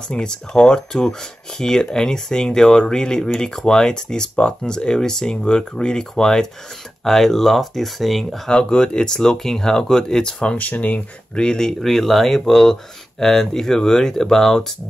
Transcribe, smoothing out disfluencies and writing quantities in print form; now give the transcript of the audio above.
It's hard to hear anything. They are really, really quiet. These buttons, everything work really quiet. I love this thing, how good it's looking, how good it's functioning, really reliable. And if you're worried about